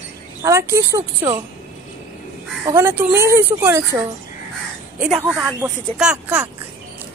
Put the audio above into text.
আবার কি শুকছো ওখানে? তুমি হিসু করেছো। এই দেখো কাক বসেছে, কাক কাক।